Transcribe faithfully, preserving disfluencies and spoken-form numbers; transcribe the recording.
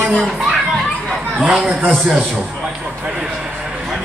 Я накосячил.